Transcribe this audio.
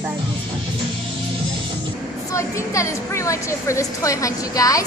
So I think that is pretty much it for this toy hunt, you guys.